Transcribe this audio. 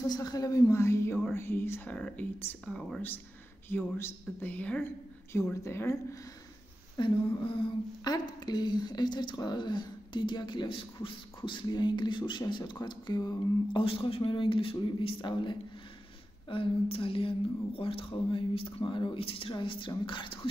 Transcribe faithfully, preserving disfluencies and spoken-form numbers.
სახელები my, your, his, her, its, ours, yours, their, your, their. ანუ არტიკლი ერთ-ერთი ყველაზე დიდი აქილევსის ქუსლია ინგლისურში, ასე ვთქვათ, ყოველ შემთხვევაში მე რო ინგლისური ვისწავლე, ანუ ძალიან უყვართ ხოლმე იმის თქმა, რომ იცით რა, ესეთი რამე ქართულში.